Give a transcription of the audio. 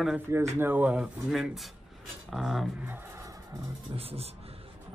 I don't know if you guys know Mint. This is.